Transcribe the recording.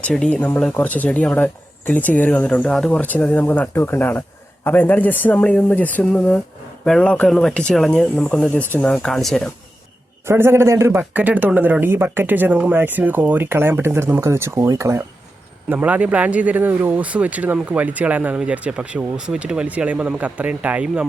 ചെടി നമ്മൾ കുറച്ച് ചെടി അവിടെ കിളിച്ച് കയറി വന്നിട്ടുണ്ട്. അത് കുറച്ച് നദി നമുക്ക് നട്ടു വെക്കേണ്ടതാണ്. അപ്പോൾ എന്തായാലും ജസ്റ്റ് നമ്മൾ ഇതൊന്ന് ജസ്റ്റ് ഒന്ന് വെള്ളമൊക്കെ ഒന്ന് വറ്റിച്ച് കളഞ്ഞ് നമുക്കൊന്ന് ജസ്റ്റ് ഒന്ന് കാണിച്ചു തരാം. ഫ്രണ്ട്സ്, അങ്ങനെ ഒരു ബക്കറ്റ് എടുത്തുകൊണ്ട് വന്നിട്ടുണ്ട്. ഈ ബക്കറ്റ് വെച്ച് നമുക്ക് മാക്സിമം കോരി കളയാൻ പറ്റുന്ന തരത്തിൽ നമുക്കത് വെച്ച് കോരി കളയാം. നമ്മളാദ്യം പ്ലാൻ ചെയ്തിരുന്നത് ഒരു ഓസ് വെച്ചിട്ട് നമുക്ക് വലിച്ചു കളയാമെന്നാണ് വിചാരിച്ചത്. പക്ഷേ ഓസ് വെച്ചിട്ട് വലിച്ചു കളയുമ്പോൾ നമുക്ക് അത്രയും ടൈം.